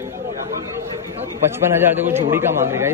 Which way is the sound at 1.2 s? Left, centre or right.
Centre.